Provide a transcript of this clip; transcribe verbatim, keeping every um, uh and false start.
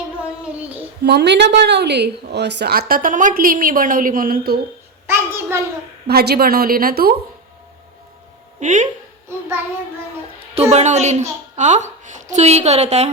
मम्मीनं बनवली असं. आता तर म्हटली मी बनवली म्हणून. तू भाजी बनवली ना तू? हम्म? तू बनवली ना? आ चुई करत आहे.